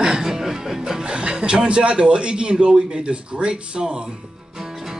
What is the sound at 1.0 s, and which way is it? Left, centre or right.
Speech, right.